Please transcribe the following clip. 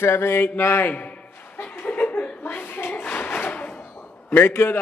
7, 8, 9. Make it.